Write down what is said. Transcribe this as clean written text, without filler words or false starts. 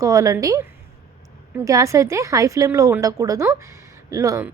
కోవాలండి. Gas అయితే high ఫ్లేమ్లో ఉండకూడదు.